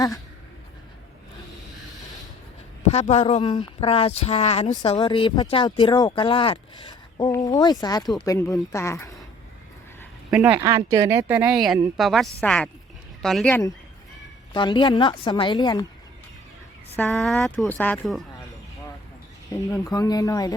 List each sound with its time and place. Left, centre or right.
2.9 s speech: left; by 9.1 s centre
10.3 s speech: centre
17.0 s speech: centre
19.5 s speech: centre